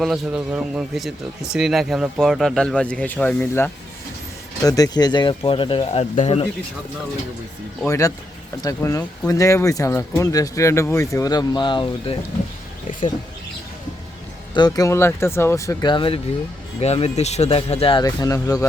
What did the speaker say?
সকাল সকাল গরম গরম খিচুড়ি, তো খিচুড়ি না খেয়ে আমরা পরোটা ডাল ভাজি খাই সবাই মিল্লা। তো দেখি এই জায়গায় পরোটাটা আর দেখেন ওইটা একটা কোন জায়গায় বইছে, আমরা কোন রেস্টুরেন্টে বইছি, ওরা মা ওটা দেখছেন। তো কেমন লাগতেছে? অবশ্য গ্রামের ভিউ, গ্রামের দৃশ্য দেখা যায়। আর এখানে হলো।